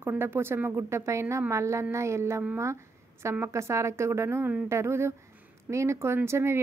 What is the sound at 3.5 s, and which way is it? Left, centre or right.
A woman's voice, right.